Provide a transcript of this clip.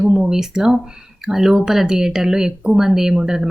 మూవీస్లో లోపల థియేటర్లో ఎక్కువ మంది ఏమి ఉండరు.